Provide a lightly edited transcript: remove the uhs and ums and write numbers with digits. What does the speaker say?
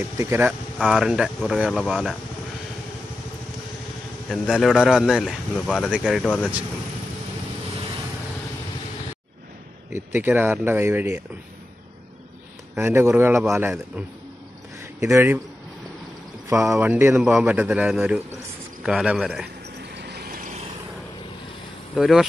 ഇത്തിക്കര ആറിന്റെ കുറുകെയുള്ള പാല. എന്തായാലും ഇവിടെ വരെ വന്നതല്ലേ, ഒന്ന് പാലത്തിൽ കയറിയിട്ട് വന്നു. ഇത്തിക്കര ആറിന്റെ കൈവഴിയാണ്, അതിന്റെ കുറുകെയുള്ള പാലമായത്. ഇതുവഴി വണ്ടിയൊന്നും പോകാൻ പറ്റത്തില്ലായിരുന്നു ഒരു കാലം വരെ. ഒരു വർഷം.